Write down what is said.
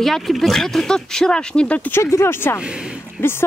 Я тебе, это тот вчерашний, да ты что дерешься? Без.